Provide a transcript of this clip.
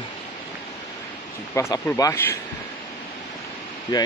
Tem que passar por baixo. E aí.